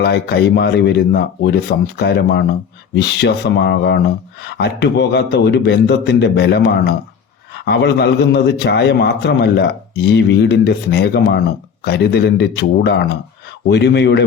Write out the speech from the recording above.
കൈമാറി വരുന്ന ഒരു സംസ്കാരമാണ്, വിശ്വാസമാണ്, അറ്റുപോകാത്ത ഒരു ബന്ധത്തിന്റെ ബലമാണ്. അവൾ നൽകുന്നത് ചായ മാത്രമല്ല, ഈ വീടിന്റെ സ്നേഹമാണ്, കരുതലിന്റെ ചൂടാണ്, ഒരുമയുടെ.